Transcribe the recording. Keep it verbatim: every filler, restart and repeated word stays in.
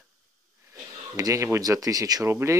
Где-нибудь за тысячу рублей.